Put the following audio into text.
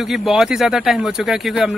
क्योंकि बहुत ही ज़्यादा टाइम हो चुका है, क्योंकि हम